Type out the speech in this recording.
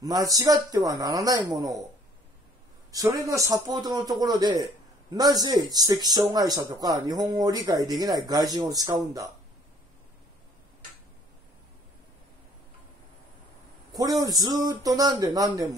間違ってはならないものを、それのサポートのところで、なぜ知的障害者とか日本語を理解できない外人を使うんだ。これをずっとなんで何年も。